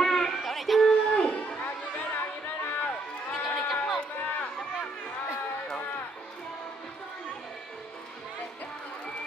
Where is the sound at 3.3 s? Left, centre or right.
Centre.